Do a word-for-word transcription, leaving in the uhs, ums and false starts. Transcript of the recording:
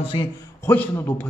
가능성이 훨씬 더 높아.